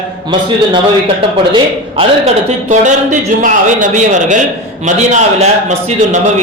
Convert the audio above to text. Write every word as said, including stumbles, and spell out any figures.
மஸ்ஜிது நபவி கட்டப்படுது. அதற்கடுத்து தொடர்ந்து ஜும்ஆவை நபி அவர்கள் மதீனாவில் மஸ்ஜிது நபவி.